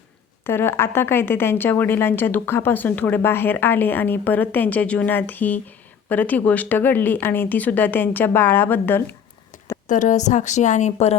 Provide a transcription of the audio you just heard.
तर आता काय ते त्यांच्या वडिलांच्या दुःखापासून थोडे बाहेर आले आणि परत त्यांच्या जीवनात ही गोष्ट घडली आणि तीसुद्धा त्यांच्या बाळाबद्दल. तर साक्षी आणि परम.